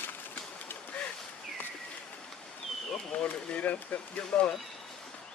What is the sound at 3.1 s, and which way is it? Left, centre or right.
Speech, left.